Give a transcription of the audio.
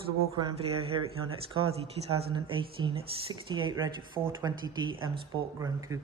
To the walk around video here at Your Next Car, the 2018 68 Reg 420d M Sport Gran Coupe.